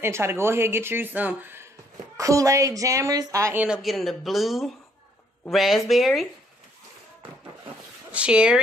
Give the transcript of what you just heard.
And try to go ahead and get you some Kool-Aid Jammers. I end up getting the blue raspberry, cherry.